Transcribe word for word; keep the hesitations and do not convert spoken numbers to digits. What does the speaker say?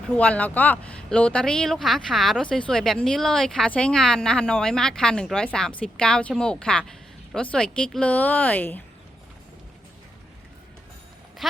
พรวนแล้วก็โรตารี่ลูกค้าขารถสวยๆ แบบนี้เลยค่ะ ใช้งานนะคะน้อยมากค่ะ หนึ่งร้อยสามสิบเก้า ชั่วโมงค่ะ รถสวยกิ๊กเลย